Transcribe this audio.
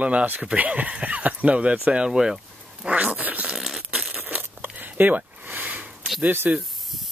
Colonoscopy. I know that sound well. Anyway, this is.